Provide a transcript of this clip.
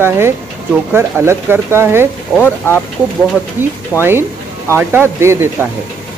है, चोकर अलग करता है और आपको बहुत ही फाइन आटा दे देता है।